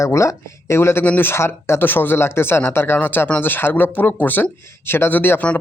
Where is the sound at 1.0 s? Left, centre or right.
Left.